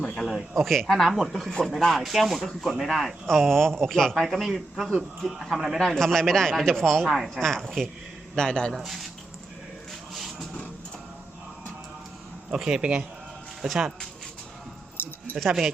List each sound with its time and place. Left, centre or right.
0.0 s a sound: centre
0.3 s speech: centre
4.3 s speech: centre
5.9 s speech: centre
8.7 s speech: centre
12.6 s a man's voice: centre
14.9 s a sound: left